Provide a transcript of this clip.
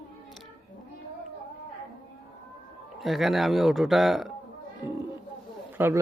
এখানে আমি অটোটা প্রবলেম।